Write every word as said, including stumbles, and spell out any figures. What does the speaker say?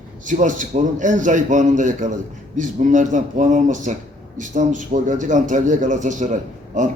Sivasspor'un en zayıf anında yakaladık. Biz bunlardan puan almazsak İstanbulspor gelecek, Antalya, Galatasaray.